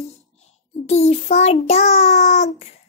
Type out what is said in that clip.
D for dog.